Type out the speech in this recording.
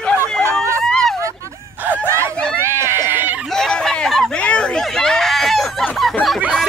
You got ass married, dog.